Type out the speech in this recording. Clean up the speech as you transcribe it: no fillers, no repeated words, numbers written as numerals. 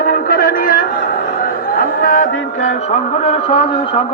করে নিয়ে আল্লাহ দিন কায়েম সংগঠনের সহযোগী।